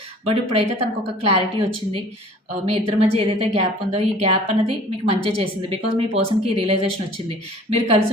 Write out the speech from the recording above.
But ఇప్పుడైతే తనకు ఒక క్లారిటీ వచ్చింది. మీ ఇద్దరి మధ్య ఏదైతే గ్యాప్ ఉందో ఈ గ్యాప్ అనేది మీకు మంచిగా చేసింది. Because మీ పర్సన్కి రియలైజేషన్ వచ్చింది. మీరు కలిసి.